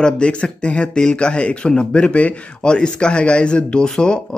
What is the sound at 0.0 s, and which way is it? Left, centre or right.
Speech, left.